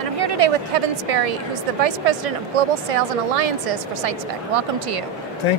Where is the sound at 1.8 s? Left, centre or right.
Right.